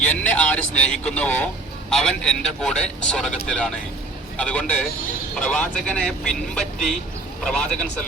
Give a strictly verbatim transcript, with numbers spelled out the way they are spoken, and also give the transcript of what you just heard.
എന്നെ ആര് സ്നേഹിക്കുന്നുവോ അവൻ എന്റെ കൂടെ സ്വർഗത്തിലാണ്. അതുകൊണ്ട് പ്രവാചകനെ പിൻപറ്റി പ്രവാചകൻ.